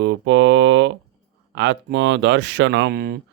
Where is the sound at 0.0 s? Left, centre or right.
Right.